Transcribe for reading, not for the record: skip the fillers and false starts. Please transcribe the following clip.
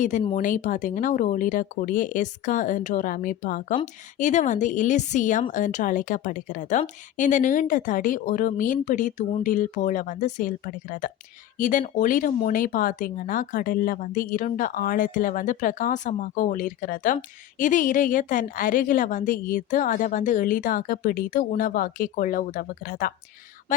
இதன் முனை பார்த்தீங்கன்னா ஒரு ஒளிரக்கூடிய எஸ்கா என்ற ஒரு அமைப்பாகும். இது வந்து இலிசியம் என்று அழைக்கப்படுகிறது. இந்த நீண்ட தடி ஒரு மீன்பிடி தூண்டில் போல வந்து செயல்படுகிறது. இதன் ஒளிரும் முனை பார்த்தீங்கன்னா கடல்ல வந்து இருண்ட ஆழத்துல வந்து பிரகாசமாக ஒளிர்கிறது. இது இரையை தன் அருகில வந்து ஈர்த்து அதை வந்து எளிதாக பிடித்து உணவாக்கி கொள்ள உதவுகிறதா.